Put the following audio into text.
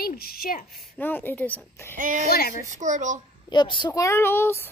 Named Jeff. No, it isn't. And whatever. Squirtle. Yep, Squirtles.